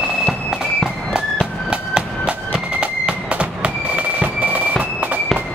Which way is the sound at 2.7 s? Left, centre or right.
Centre.